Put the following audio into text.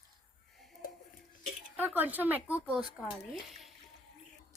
కొంచెం ఎక్కువ పోసుకోవాలి.